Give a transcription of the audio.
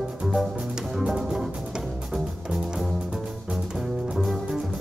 (no speech)